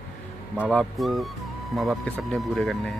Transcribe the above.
माँ बाप के सपने पूरे करने हैं।